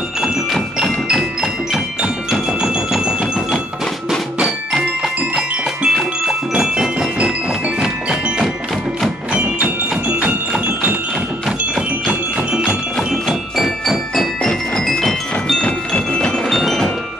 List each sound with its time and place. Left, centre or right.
0.2 s music: centre
1.0 s tubular bells: centre
5.0 s music: centre
6.2 s tubular bells: centre
9.3 s music: right
11.7 s music: centre
12.9 s music: centre
14.4 s music: centre
15.6 s tubular bells: centre
16.4 s music: centre